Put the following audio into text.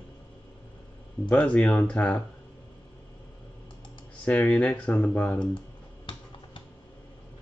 Buzzy on top. Sarian X on the bottom.